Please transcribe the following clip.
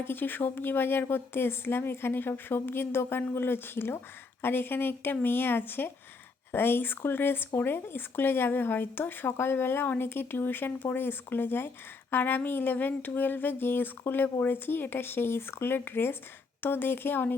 কিছু সবজি বাজার করতে এসলাম। এখানে সব সবজির দোকানগুলো ছিল। আর এখানে একটা মেয়ে আছে, এই স্কুল ড্রেস পরে স্কুলে যাবে হয়তো। সকালবেলা অনেকে টিউশন পড়ে স্কুলে যায়। আর আমি 11-12-এ যে স্কুলে পড়েছি এটা সেই স্কুলের ড্রেস। তো দেখে অনেক।